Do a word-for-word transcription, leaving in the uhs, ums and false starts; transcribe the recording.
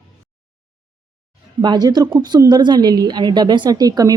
भाजी तर खूप सुंदर झालेली आणि डब्यासाठी कमी.